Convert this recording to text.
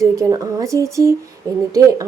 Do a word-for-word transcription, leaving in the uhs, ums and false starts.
ചോദിക്കുകയാണ്. ആ ചേച്ചി, എന്നിട്ട്.